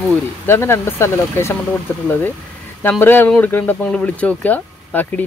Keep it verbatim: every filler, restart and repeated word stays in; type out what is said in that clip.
ഇതാണ് രണ്ട് സ്ഥലം ലൊക്കേഷൻ കൊണ്ട് കൊടുത്തിട്ടുള്ളത്. നമ്പർ കാര്യങ്ങൾ കൊടുക്കുന്നുണ്ട്, അപ്പോൾ നിങ്ങൾ വിളിച്ചു നോക്കുക. ബാക്കി.